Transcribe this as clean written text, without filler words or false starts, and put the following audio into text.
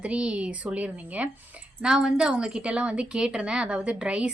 மாதிரி சொல்லியிருந்தீங்க. நான் வந்து அவங்க கிட்டலாம் வந்து கேட்டிருந்தேன். அதாவது ட்ரை